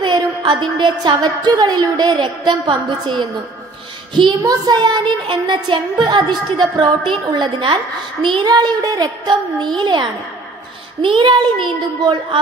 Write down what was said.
പേരും അതിന്റെ ചവറ്റുകളിലൂടെ രക്തം പമ്പ് ചെയ്യുന്നു. ഹീമോസയാനിൻ എന്ന ചെമ്പ് അധിഷ്ഠിത പ്രോട്ടീൻ ഉള്ളതിനാൽ നീരാളിയുടെ രക്തം നീലയാണ്. നീരാളി നീന്തുമ്പോൾ